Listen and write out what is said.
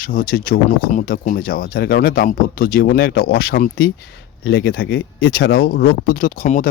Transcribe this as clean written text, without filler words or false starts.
হচ্ছে যৌন ক্ষমতা কমে যাওয়া, যার কারণে দাম্পত্য জীবনে একটা অশান্তি লেগে থাকে। এছাড়াও রোগ প্রতিরোধ ক্ষমতা।